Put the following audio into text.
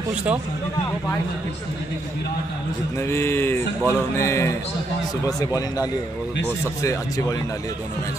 पूछता हूँ। जितने भी बॉलर ने सुबह से बॉलिंग डाली है, वो सबसे अच्छी बॉलिंग डाली है दोनों मैच।